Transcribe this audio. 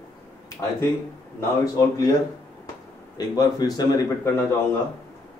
I think now it's all clear. एक बार फिर से मैं रिपीट करना चाहूँगा।